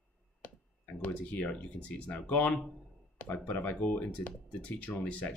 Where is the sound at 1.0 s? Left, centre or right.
Left.